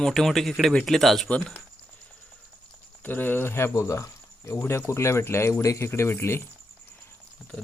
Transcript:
मोठे मोठे खेकडे भेटलेत आज पण. तर ह्या बघा, एवढ्या कुर्ल्या भेटल्या, एवढे खेकडे भेटले. तर.